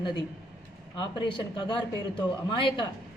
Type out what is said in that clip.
ఉన్నది. ఆపరేషన్ కగార్ పేరుతో అమాయక